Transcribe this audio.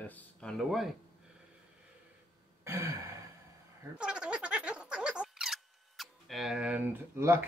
Underway. And luckily.